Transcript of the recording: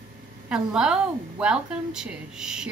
Hello, welcome to